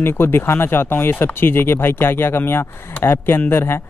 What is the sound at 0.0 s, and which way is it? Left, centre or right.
Speech, left.